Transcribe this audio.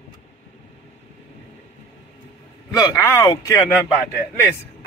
Look, I don't care nothing about that. Listen,